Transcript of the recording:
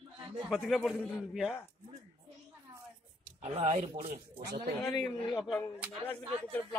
10 kilo போட்டு இருப்பியா? எல்லாம் 1000 போடுங்க ஒரு சத்தம். நீங்கள் அப்புறம் மெட்ராஸுக்கு போய் கொடுத்துருக்கலாம்.